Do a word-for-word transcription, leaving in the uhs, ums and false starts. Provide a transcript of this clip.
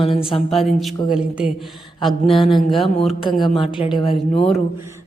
మనం సంపాదించుకోగలిగితే అజ్ఞానంగా, మూర్ఖంగా మాట్లాడే వారి నోరు.